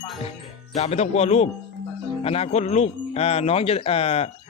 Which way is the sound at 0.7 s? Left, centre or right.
Left.